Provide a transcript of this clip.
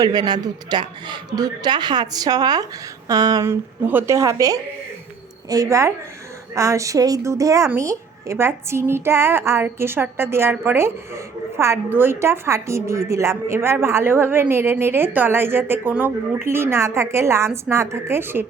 চলবে না দুধটা হাত সহা হতে হবে। এইবার সেই দুধে আমি এবার চিনিটা আর কেশরটা দেওয়ার পরে দইটা ফাটিয়ে দিয়ে দিলাম। এবার ভালোভাবে নেড়ে নেড়ে তলায় যাতে কোনো গুটলি না থাকে, লাঞ্চ না থাকে।